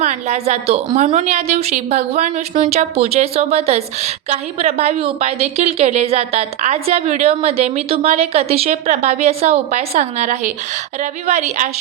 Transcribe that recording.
मानला जातो. म्हणून या दिवशी भगवान विष्णूंच्या पूजेसोबतच काही प्रभावी उपाय देखील केले जातात. आज या व्हिडिओमध्ये मी तुम्हाला एक अतिशय प्रभावी असा उपाय सांगणार आहे. रविवारी.